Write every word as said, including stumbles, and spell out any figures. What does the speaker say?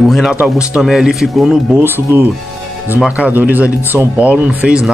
O Renato Augusto também ali ficou no bolso do, dos marcadores ali de São Paulo, não fez nada.